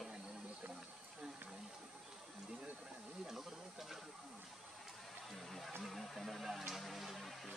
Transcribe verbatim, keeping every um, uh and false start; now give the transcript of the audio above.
ആന കൊണ്ട് നിൽക്കണം. എന്തിനാ നിൽക്കണേ? ഞങ്ങൾ വെറുതെ നിൽക്കാൻ. ഞാൻ നിൽക്കാൻ ആന.